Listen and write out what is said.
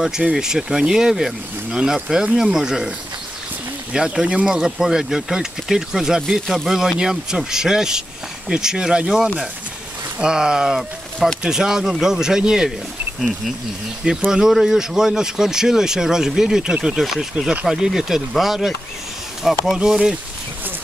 Oczywiście to nie wiem, no na pewno może. Ja to nie mogę powiedzieć, tylko zabito było Niemców 6 i 3 ranione, a partyzanów dobrze nie wiem. I ponury już wojna skończyła się, rozbili to tutaj wszystko, zapalili ten barek, a ponury.